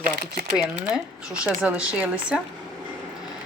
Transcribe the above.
Ті пенни, що ще залишилися.